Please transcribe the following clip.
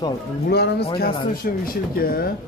Bularimiz kostyum shim вешалка.